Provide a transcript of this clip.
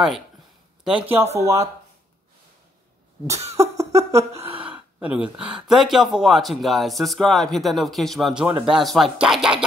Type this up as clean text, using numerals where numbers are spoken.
Alright. Thank y'all for watching. Anyways, thank y'all for watching, guys. Subscribe, hit that notification bell, join the Bass Fight.